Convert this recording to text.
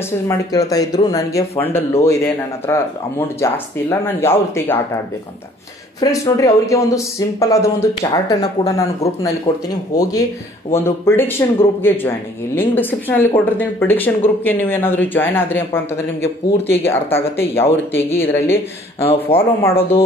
Message ಮಾಡಿ ಕೇಳ್ತಾ ಇದ್ರು, ನನಗೆ ಫಂಡ್ ಲೋ ಇದೆ, ನನ್ನ ಹತ್ರ ಅಮೌಂಟ್ ಜಾಸ್ತಿ ಇಲ್ಲ, ನಾನು ಯಾವ ರೀತಿಯಾಗಿ ಆಟ ಆಡಬೇಕಂತ. ಫ್ರೆಂಡ್ಸ್ ನೋಡ್ರಿ, ಅವರಿಗೆ ಒಂದು ಸಿಂಪಲ್ ಆದ ಒಂದು ಚಾರ್ಟನ್ನು ಕೂಡ ನಾನು ಗ್ರೂಪ್ನಲ್ಲಿ ಕೊಡ್ತೀನಿ. ಹೋಗಿ ಒಂದು ಪ್ರಿಡಿಕ್ಷನ್ ಗ್ರೂಪ್ಗೆ ಜಾಯ್ನ್ ಆಗಿ, ಲಿಂಕ್ ಡಿಸ್ಕ್ರಿಪ್ಷನಲ್ಲಿ ಕೊಟ್ಟಿರ್ತೀನಿ. ಪ್ರಿಡಿಕ್ಷನ್ ಗ್ರೂಪ್ಗೆ ನೀವೇನಾದರೂ ಜಾಯ್ನ್ ಆದ್ರಿ ಅಪ್ಪ ಅಂತಂದರೆ ನಿಮಗೆ ಪೂರ್ತಿಯಾಗಿ ಅರ್ಥ ಆಗುತ್ತೆ ಯಾವ ರೀತಿಯಾಗಿ ಇದರಲ್ಲಿ ಫಾಲೋ ಮಾಡೋದು.